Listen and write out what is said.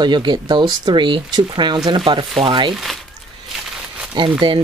So you'll get those three, two crowns and a butterfly. And then